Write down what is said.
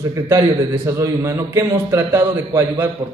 Secretario de Desarrollo Humano, que hemos tratado de coadyuvar por